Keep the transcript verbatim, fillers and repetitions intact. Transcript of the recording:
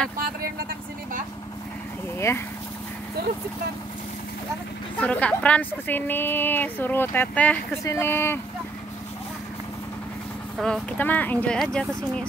Padre yang datang sini, Bah. Iya ya. Suruh Suruh Kak Frans ke sini, suruh Teteh ke sini. Kalau kita mah enjoy aja ke sini.